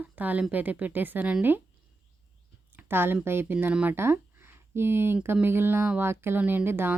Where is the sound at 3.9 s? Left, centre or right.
Right.